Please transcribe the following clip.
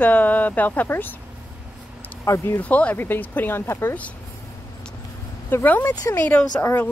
The bell peppers are beautiful. Everybody's putting on peppers. The Roma tomatoes are a